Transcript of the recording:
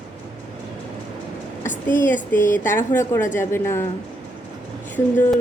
আস্তে আস্তে, তাড়াহুড়া করা যাবে না, সুন্দর।